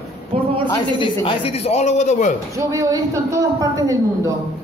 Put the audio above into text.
Por favor, siéntese, I see this, I señor. See this all over the world. Yo veo esto en todas partes del mundo.